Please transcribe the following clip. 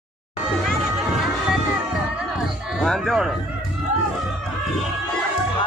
वांते।